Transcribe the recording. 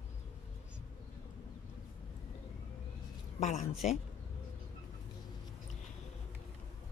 Balance.